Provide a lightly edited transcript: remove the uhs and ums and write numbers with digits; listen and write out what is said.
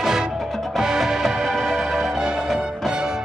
(no speech)